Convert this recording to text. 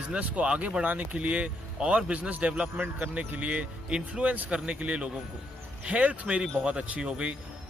Business को आगे बढ़ाने के लिए और बिजनेस डेवलपमेंट करने के लिए, इन्फ्लुएंस करने के लिए लोगों को। हेल्थ मेरी बहुत अच्छी हो गई।